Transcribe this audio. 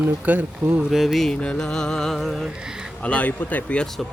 కర్పూర వీణలా అలా అయిపోతాయి పియర్స్.